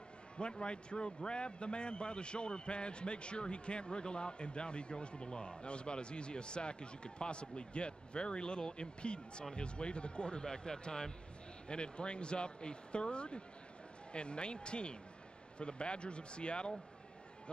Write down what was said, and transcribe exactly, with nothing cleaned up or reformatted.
Went right through, grabbed the man by the shoulder pads, make sure he can't wriggle out, and down he goes for the loss. That was about as easy a sack as you could possibly get. Very little impedance on his way to the quarterback that time. And it brings up a third and nineteen for the Badgers of Seattle.